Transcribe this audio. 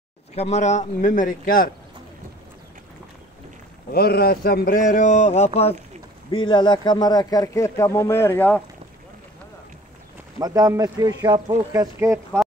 كاميرا memory card. غرة، سامبريرو، غفص، بيلا، la caméra، كاركيتا، موميريا. Madame, monsieur, chapeau, casquette.